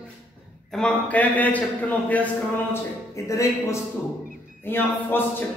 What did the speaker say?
એમાં કયા કયા ચેપ્ટરનો અભ્યાસ કરવાનો છે એ દરેક વસ્તુ અહીંયા ફર્સ્ટ ચેપ્ટર.